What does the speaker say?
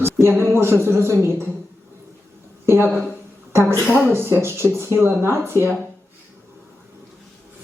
Я не можу зрозуміти, як так сталося, що ціла нація.